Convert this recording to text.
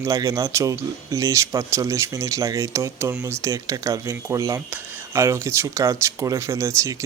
লাগে না, 40-45 মিনিট লাগেই। তো তরমুজ দিয়ে একটা কার্ভিং করলাম, আরও কিছু কাজ করে ফেলেছি।